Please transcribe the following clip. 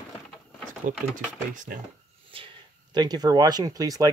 It's clipped into space now. Thank you for watching. Please like.